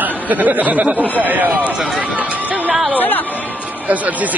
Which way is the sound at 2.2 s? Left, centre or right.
Right.